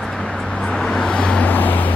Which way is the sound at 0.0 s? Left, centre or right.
Centre.